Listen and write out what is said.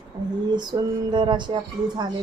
आणि ही सुंदर अशी आपली झालेली.